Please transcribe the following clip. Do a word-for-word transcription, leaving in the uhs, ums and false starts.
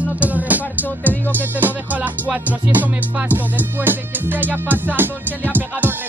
No te lo reparto, te digo que te lo dejo a las cuatro. Si eso me paso, después de que se haya pasado el que le ha pegado el.